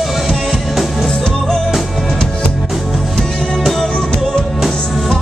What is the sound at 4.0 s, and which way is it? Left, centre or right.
Music, centre.